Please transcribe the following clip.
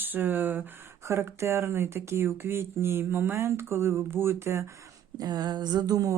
Характерний такий у квітні момент, коли ви будете задумуватися.